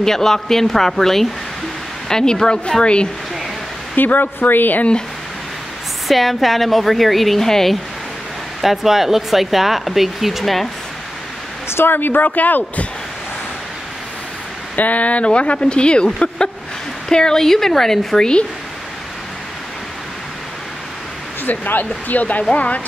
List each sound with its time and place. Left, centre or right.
0.0 s speech: centre; by 3.1 s left
3.9 s speech: left
6.0 s speech: centre
8.5 s speech: centre
11.7 s a woman's voice: left
14.8 s speech: left; by 18.3 s centre
21.5 s speech: left